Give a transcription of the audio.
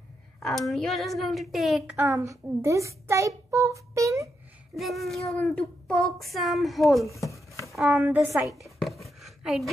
You're just going to take this type of pin, then you're going to poke some hole on the side. I